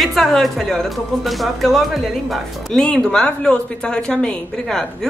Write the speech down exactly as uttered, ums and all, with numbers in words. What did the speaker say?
Pizza Hut ali, ó. Eu tô apontando pra lá porque é logo ali, ali embaixo, ó. Lindo, maravilhoso. Pizza Hut, amém. Obrigado, viu?